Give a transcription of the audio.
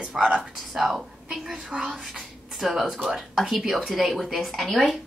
Product, so fingers crossed it still goes good. I'll keep you up to date with this anyway.